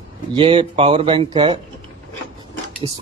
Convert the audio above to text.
ये power bank है।